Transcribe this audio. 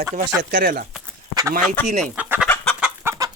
किंवा शेतकऱ्याला माहिती नाही.